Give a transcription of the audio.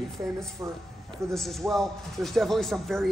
Famous for this as well. There's definitely some very